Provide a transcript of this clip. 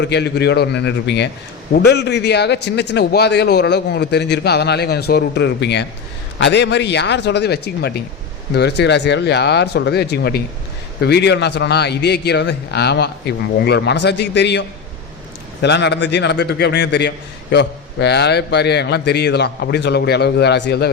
கேள்விக்குறியோடு ஒரு நின்றுட்டு இருப்பீங்க. உடல் ரீதியாக சின்ன சின்ன உபாதைகள் ஓரளவுக்கு உங்களுக்கு தெரிஞ்சிருக்கும். அதனாலே கொஞ்சம் சோறு விட்டு இருப்பீங்க. அதே மாதிரி யார் சொல்கிறதையும் வச்சுக்க மாட்டீங்க. இந்த விருச்சிக ராசிக்காரர்கள் யார் சொல்கிறதையும் வச்சுக்க மாட்டீங்க. இப்போ வீடியோவில் நான் சொன்னேன்னா இதே கீழே வந்து ஆமாம், இப்போ உங்களோட மனசாட்சிக்கு தெரியும் இதெல்லாம் நடந்துச்சு நடந்துட்டு இருக்கு அப்படின்னு தெரியும். யோ வேலை பாரியா எங்கெல்லாம் தெரியும் இதெல்லாம் அப்படின்னு சொல்லக்கூடிய அளவுக்கு ராசிகள் தான்.